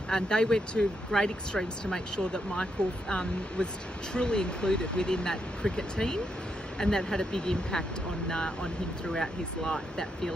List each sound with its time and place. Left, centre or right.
0.1 s speech: centre